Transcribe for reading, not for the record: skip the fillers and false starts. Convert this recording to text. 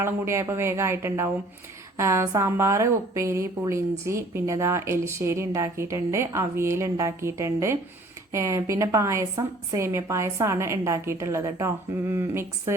കൂടി ആയപ്പോൾ വേഗമായിട്ടുണ്ടാവും. സാമ്പാർ, ഉപ്പേരി, പുളിഞ്ചി, പിന്നെ ഇതാ എലിശ്ശേരി ഉണ്ടാക്കിയിട്ടുണ്ട്, അവിയൽ ഉണ്ടാക്കിയിട്ടുണ്ട്, പിന്നെ പായസം, സേമിയ പായസമാണ് ഉണ്ടാക്കിയിട്ടുള്ളത് കേട്ടോ. മിക്സ്.